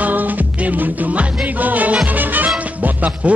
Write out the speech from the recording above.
Tem muito mais vigor. Botafogo.